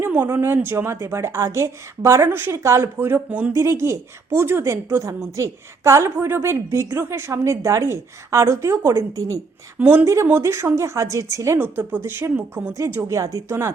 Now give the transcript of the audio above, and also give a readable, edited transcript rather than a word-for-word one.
মনোনয়ন জমা দেবার আগে বারাণসীর কাল ভৈরব মন্দিরে গিয়ে পুজো দেন প্রধানমন্ত্রী। কাল ভৈরবের বিগ্রহের সামনে দাঁড়িয়ে আরতিও করেন তিনি। মন্দিরে মোদীর সঙ্গে হাজির ছিলেন উত্তরপ্রদেশের মুখ্যমন্ত্রী যোগী আদিত্যনাথ।